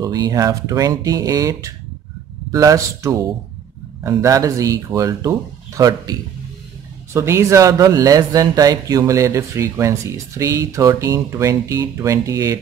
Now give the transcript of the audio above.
So we have 28 plus 2, and that is equal to 30. So these are the less than type cumulative frequencies, 3, 13, 20, 28.